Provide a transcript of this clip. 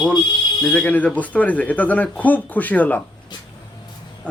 ভুল নিজেকে নিজে বুঝতে পারিছে, এটার জন্য খুব খুশি হলাম।